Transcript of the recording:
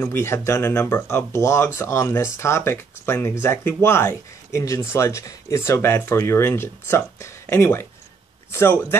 We have done a number of blogs on this topic explaining exactly why engine sludge is so bad for your engine. So anyway, so